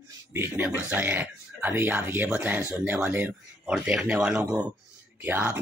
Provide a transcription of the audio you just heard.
बीच में घुस आए हैं। अभी आप ये बताएं सुनने वाले और देखने वालों को कि आप।